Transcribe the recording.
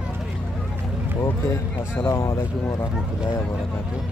Oke, assalamu alaikum wa rahmatullahi wa barakatuhu.